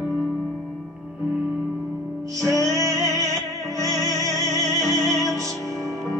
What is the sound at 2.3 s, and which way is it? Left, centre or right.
Music, right.